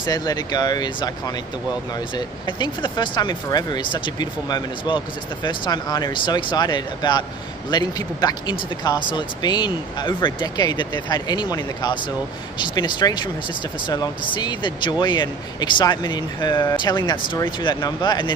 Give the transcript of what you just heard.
Said Let It Go is iconic, the world knows it. I think For the First Time in Forever is such a beautiful moment as well, because it's the first time Anna is so excited about letting people back into the castle. It's been over a decade that they've had anyone in the castle. She's been estranged from her sister for so long. To see the joy and excitement in her telling that story through that number and then